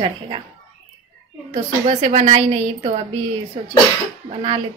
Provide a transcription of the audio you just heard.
चढ़ेगा। तो सुबह से बनाई नहीं, तो अभी सोची बना लेती।